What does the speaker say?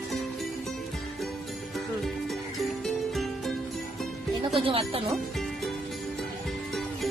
இன்னும் கொஞ்சம் வத்தணும்.